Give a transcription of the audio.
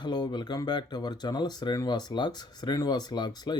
Hello, welcome back to our channel Srinivas vlogs. Srinivas లాగ్స్లో.